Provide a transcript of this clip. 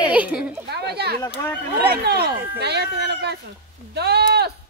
Vamos ya. Uno. Ya tiene los vasos. Dos.